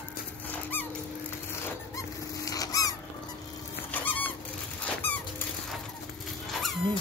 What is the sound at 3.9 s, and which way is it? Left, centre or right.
Goose, left.